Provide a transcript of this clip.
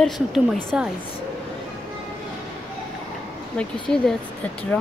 Comparison to my size. Like you see, that's the.